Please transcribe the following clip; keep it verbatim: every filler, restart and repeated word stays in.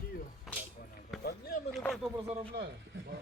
Та ні, ми не так добре заробляємо.